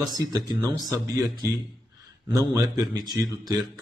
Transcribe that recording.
Ela cita que não sabia que não é permitido ter.